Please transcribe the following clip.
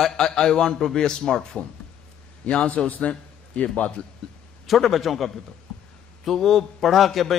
I want to be a smartphone. यहां से उसने ये बात, छोटे बच्चों का पेपर, तो वो पढ़ा कि भाई।